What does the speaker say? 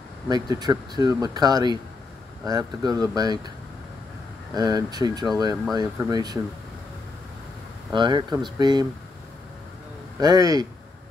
Make the trip to Makati. I have to go to the bank and change all that my information. Here comes Beam. Hey!